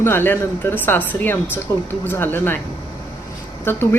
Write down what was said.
आल्यानंतर सासरी आमचं कौतुक झालं नाही. आता तुम्ही.